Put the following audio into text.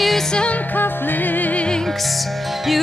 Some cufflinks. You.